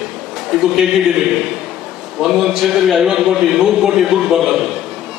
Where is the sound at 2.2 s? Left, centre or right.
Centre.